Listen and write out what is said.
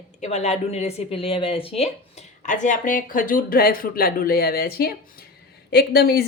એવા લાડુની રેસીપી લઈ આવ્યા છીએ. આજે આપણે ખજૂર ડ્રાયફ્રૂટ લાડુ લઈ આવ્યા છીએ. એકદમ ઇઝી.